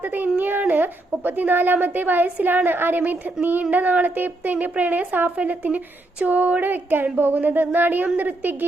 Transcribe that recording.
തന്നെയാണ്. 34-ാമത്തെ വയസ്സിലാണ് അരവിന്ദ് നീണ്ട നാളത്തെ തന്റെ പ്രണയ സാഫല്യത്തിന് ചുവട് വെക്കാൻ പോകുന്നത്. നടിയും നർത്തകിയും.